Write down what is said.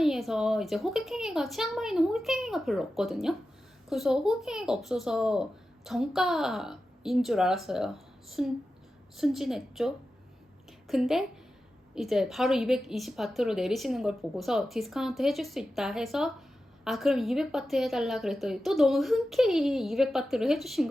에서 이제 호객행위가, 치앙마이는 호객행위가 별로 없거든요. 그래서 호객행위가 없어서 정가인 줄 알았어요. 순진했죠. 근데 이제 바로 220바트로 내리시는 걸 보고서 discount 해줄 수 있다 해서 아, 그럼 200바트 해달라 그랬더니 또 너무 흔쾌히 200바트로 해주신.